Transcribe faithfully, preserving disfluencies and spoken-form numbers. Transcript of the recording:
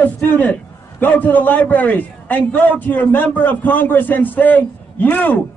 Student, go to the libraries and go to your member of Congress and say, you.